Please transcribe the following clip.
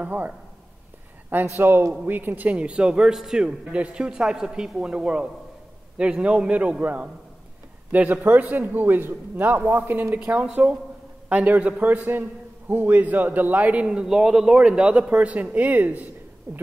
Heart. And so we continue. So verse 2, there's two types of people in the world. There's no middle ground. There's a person who is not walking in the counsel, and there's a person who is delighting in the law of the Lord, and the other person is